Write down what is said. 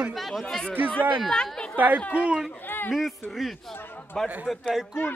Sikizeni. Tycoon means rich, but the tycoon.